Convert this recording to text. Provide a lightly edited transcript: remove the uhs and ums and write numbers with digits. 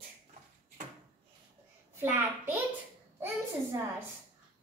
Flat teeth, incisors.